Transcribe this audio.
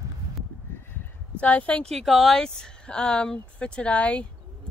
So thank you guys for today.